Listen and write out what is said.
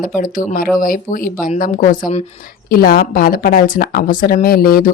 బాధపడుతూ మరోవైపు ఈ బంధం కోసం ఇలా బాధపడాల్సిన అవసరమే లేదు.